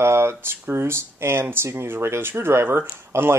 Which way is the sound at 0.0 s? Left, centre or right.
Right.